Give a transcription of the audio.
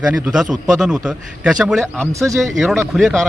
ठिकाणी दुधाचं उत्पादन होतं. त्याच्यामुळे आमचं जे येरवडा खुले.